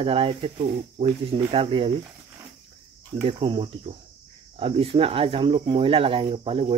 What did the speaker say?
जलाए थे तो वही चीज़ निकाल रही है अभी। देखो मोटी को, अब इसमें आज हम लोग मोयला लगाएंगे पहले।